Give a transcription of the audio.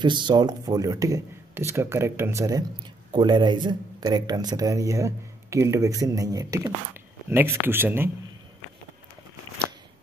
फिर Salk polio, ठीक है। तो इसका करेक्ट आंसर है cholera is correct answer है, यानी यह किल्ड वैक्सीन नहीं है, ठीक है। नेक्स्ट क्वेश्चन है।